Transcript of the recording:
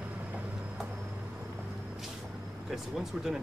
Okay, so once we're done in